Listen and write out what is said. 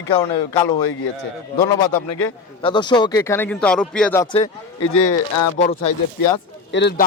কারণে কালো হয়ে গিয়েছে। ধন্যবাদ আপনাকে। তা দর্শক, এখানে কিন্তু আরো পেঁয়াজ আছে, এই যে বড় সাইজের পেঁয়াজ, এর দাম।